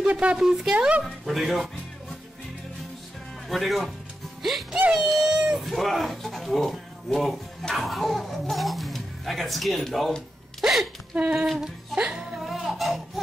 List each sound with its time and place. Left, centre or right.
0.1 s speech: right
0.4 s speech: centre
0.7 s speech: right
1.2 s speech: centre
3.4 s speech: centre
5.6 s speech: centre
11.1 s speech: right
12.4 s speech: centre